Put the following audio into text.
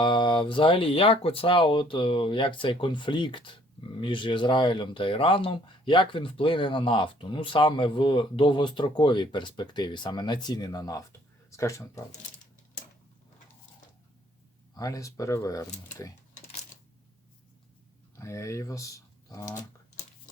Взагалі, як цей конфлікт між Ізраїлем та Іраном, як він вплине на нафту? Ну, саме в довгостроковій перспективі, саме на ціни на нафту. Скажіть вам правду. Аліс перевернутий. Ейвас. Так.